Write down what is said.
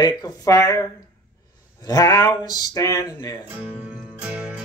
Lake of fire that I was standing in.